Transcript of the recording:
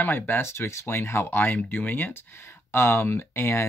My best to explain how I am doing it. And